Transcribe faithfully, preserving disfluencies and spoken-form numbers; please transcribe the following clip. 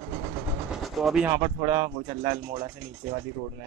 तो अभी यहाँ पर थोड़ा वो चल रहा है अल्मोड़ा से नीचे वाली रोड में।